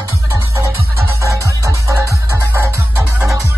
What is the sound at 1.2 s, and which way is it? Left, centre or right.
Music, right.